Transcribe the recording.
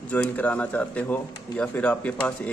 Join कराना चाहते हो या फिर आपके पास।